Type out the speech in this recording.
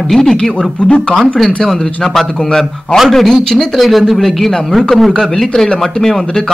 டிடிக்கு ஒரு புது கான்பிடன்ஸே வந்துருச்சுன்னா பாத்துக்கோங்க. ஆல்ரெடி சின்ன திரையில இருந்து விலகி நான் முழுக்க முழுக்க வெள்ளித்திரையில மட்டுமே வந்துட்டு